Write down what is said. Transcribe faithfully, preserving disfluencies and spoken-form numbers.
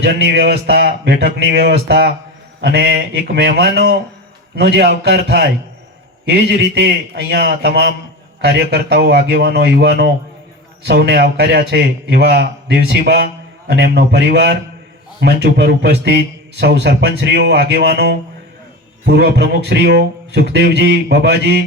ભોજનની વ્યવસ્થા, બેઠકની વ્યવસ્થા અને એક મહેમાનોનો જે આવકાર થાય એ જ રીતે અહીંયા તમામ કાર્યકર્તાઓ, આગેવાનો, યુવાનો સૌને આવકાર્યા છે એવા દેવસીબા અને એમનો પરિવાર, મંચ ઉપર ઉપસ્થિત સૌ સરપંચશ્રીઓ, આગેવાનો, પૂર્વ પ્રમુખશ્રીઓ, સુખદેવજી, બાબાજી.